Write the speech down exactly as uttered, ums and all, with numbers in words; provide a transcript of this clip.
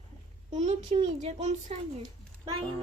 Onu kim yiyecek? Onu sen ye. Ben yemem.